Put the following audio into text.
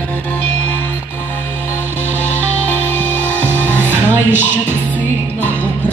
Знаю, що ти сильна.